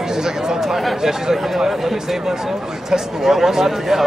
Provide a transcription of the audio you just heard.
She's like, it's not time yet. Yeah, she's like, you know what? Let me save myself. Test the water. One lap to go.